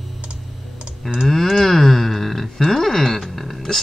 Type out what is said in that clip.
This